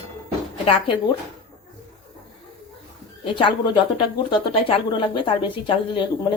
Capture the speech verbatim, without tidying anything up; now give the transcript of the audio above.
এটা আখের গুড়। এই চাল গুঁড়ো যতটা গুড় ততটাই চাল গুঁড়ো লাগবে, তার বেশি চাল দিলে মানে।